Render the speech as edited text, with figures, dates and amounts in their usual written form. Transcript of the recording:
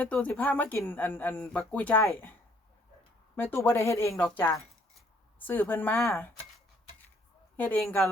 ม่ตู้สิพามากินอันบักกุ้ยช่าย แม่ตู้บ่ได้เฮ็ดเองดอกจ้า ซื้อเพิ่นมา เฮ็ดเองก็